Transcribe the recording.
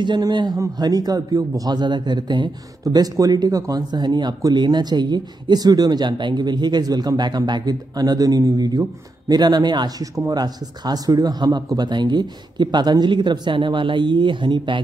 Season में हम हनी का उपयोग बहुत ज़्यादा करते हैं, तो बेस्ट क्वालिटी का कौन सा हनी आपको लेना चाहिए इस वीडियो में जान पाएंगे। Well hey guys, welcome back, I am back with another new video. मेरा नाम है आशीष कुमार और आज इस खास वीडियो में हम आपको बताएंगे कि पतंजलि की तरफ से आने वाला ये हनी पैक।